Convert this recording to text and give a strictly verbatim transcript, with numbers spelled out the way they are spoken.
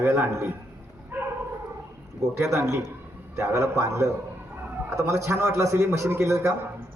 आणली, गोठ्यात आणली, त्यावेळेला बांधलं. आता मला छान वाटलं असेल हे मशीन केलेलं काम.